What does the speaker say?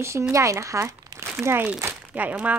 ชิ้นใหญ่นะคะ ใหญ่ใหญ่มาก